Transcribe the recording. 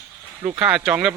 ลูกค้าจองเรียบ